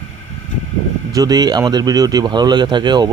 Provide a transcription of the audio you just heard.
যদি আমাদের ভিডিওটি ভালো লেগে থাকে।